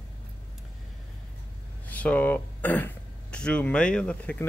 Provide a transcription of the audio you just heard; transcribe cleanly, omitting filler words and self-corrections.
So to measure the thickness.